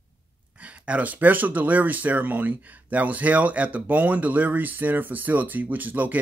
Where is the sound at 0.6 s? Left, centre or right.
Centre.